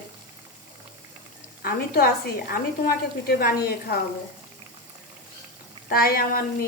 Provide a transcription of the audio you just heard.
আমি তো আছি, আমি তোমাকে পিঠে বানিয়ে খাওয়াবো। তাই আমার মেয়ে।